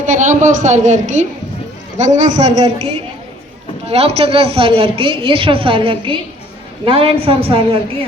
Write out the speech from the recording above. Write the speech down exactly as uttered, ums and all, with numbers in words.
Rambabu sir గారికి, Ranganath sir గారికి, Ramachandra sir గారికి, ఈశ్వర్ సార్ గారికి, నారాయణ స్వామి సార్ గారికి.